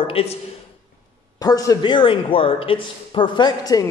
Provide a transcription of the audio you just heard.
It's persevering work. It's perfecting